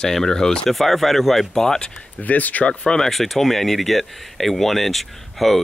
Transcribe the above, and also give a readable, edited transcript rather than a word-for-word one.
Diameter hose. The firefighter who I bought this truck from actually told me I need to get a 1-inch hose.